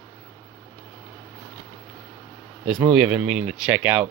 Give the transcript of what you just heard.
This movie I've been meaning to check out.